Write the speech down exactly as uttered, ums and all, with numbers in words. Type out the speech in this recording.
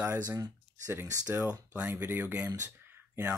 Exercising, sitting still, playing video games, you know.